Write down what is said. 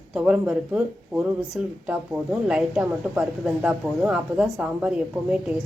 துவரம் பருப்பு ஒரு விசில் விட்டால் போதும். லைட்டாக மட்டும் பருப்பு வெந்தால் போதும். அப்போ தான் சாம்பார் எப்போவுமே டேஸ்ட்.